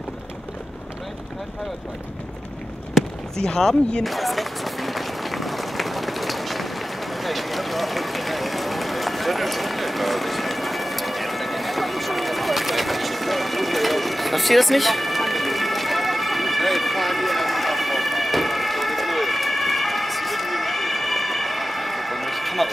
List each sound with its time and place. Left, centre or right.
3.4 s speech: centre
4.0 s run: centre